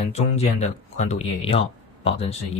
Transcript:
中间的宽度也要保证是一。